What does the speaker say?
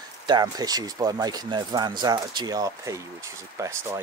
damp issues by making their vans out of GRP, which is the best I